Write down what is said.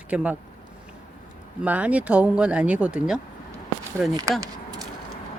이렇게 막 많이 더운 건 아니거든요. 그러니까.